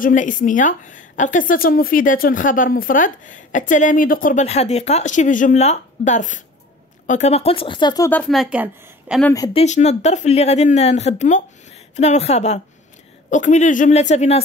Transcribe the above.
جملة اسمية. القصة مفيدة خبر مفرد. التلاميذ قرب الحديقة شبه جملة ظرف. وكما قلت اخترت ظرف مكان لأن ما محددينش لنا الظرف اللي غادي نخدمه في نوع الخبر. أكمل الجملة.